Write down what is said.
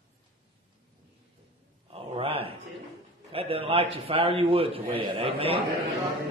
All right. That doesn't light your fire, you wood, your wet. Amen.